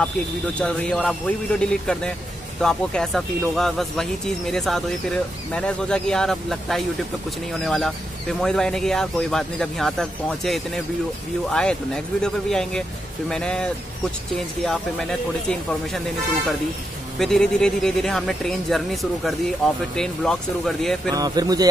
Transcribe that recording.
आपकी एक वीडियो चल रही है और आप वही वीडियो डिलीट कर दें तो आपको कैसा फील होगा। बस वही चीज़ मेरे साथ हुई। फिर मैंने सोचा कि यार अब लगता है यूट्यूब पे कुछ नहीं होने वाला। फिर मोहित भाई ने कि यार कोई बात नहीं, जब यहाँ तक पहुँचे, इतने व्यू आए तो नेक्स्ट वीडियो पे भी आएंगे। फिर मैंने कुछ चेंज किया, फिर मैंने थोड़ी सी इन्फॉर्मेशन देनी शुरू कर दी। फिर धीरे धीरे धीरे धीरे हमने ट्रेन जर्नी शुरू कर दी और फिर ट्रेन ब्लॉग शुरू कर दिए। फिर मुझे।